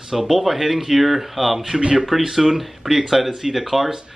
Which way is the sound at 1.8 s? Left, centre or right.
Right.